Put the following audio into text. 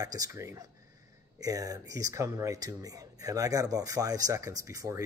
Practice green, and he's coming right to me. And I got about 5 seconds before he